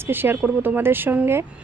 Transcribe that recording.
Share করব তোমাদের সঙ্গে।